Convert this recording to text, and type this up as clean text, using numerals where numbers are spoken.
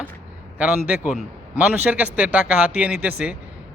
কারণ দেখুন, মানুষের কাছ থেকে টাকা হাতিয়ে নিতেছে।